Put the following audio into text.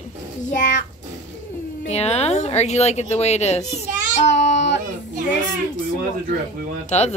Yeah. Yeah? Or do you like it the way it is? This We want the drip. We want Does.